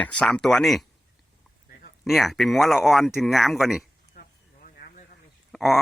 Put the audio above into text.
สามตัวนี่ เนี่ยเป็นงัวละอ่อนจึงงามกว่านี่ อ๋อ